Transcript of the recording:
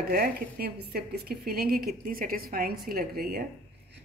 लग रहा है, कितनी इसकी फीलिंग ही कितनी सेटिस्फाइंग सी लग रही है।